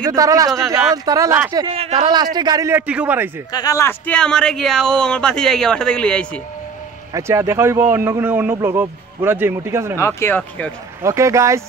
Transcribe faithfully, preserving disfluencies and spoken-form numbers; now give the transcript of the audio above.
তারা লাস্টে তারা লাস্টে তারা লাস্টে গাড়ি লিয়ে টিকু বাড়াইছে। কাকা লাস্টে আমারে গিয়া ও আমার বাতি যাই গিয়া বাসা থেকে লই আইছে। আচ্ছা, দেখা হইব অন্য কোনো অন্য ব্লগ ঘুরাত যাইমু, ঠিক আছে না? ওকে ওকে ওকে। Okay guys.